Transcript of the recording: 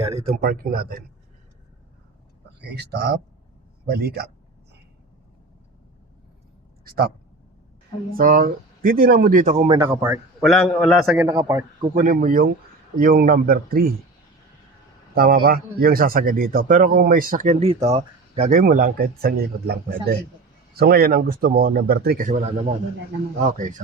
Yan, itong parking natin. Okay, stop. Balikat. Stop. So, titingnan mo dito kung may nakapark. Wala sa nakapark, kukunin mo yung number 3. Tama ba? Yung sasagad dito. Pero kung may sasakyan dito, gagawin mo lang kahit isang ikot lang pwede. So ngayon, ang gusto mo, number 3 kasi wala naman. Wala naman. Okay, so.